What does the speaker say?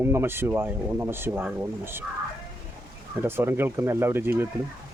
ഓം നമ ശിവായ, ഓം നമ ശിവായ, ഓം നമ ശിവായ. എന്റെ സ്വരം കേൾക്കുന്ന എല്ലാവരുടെ ജീവിതത്തിലും.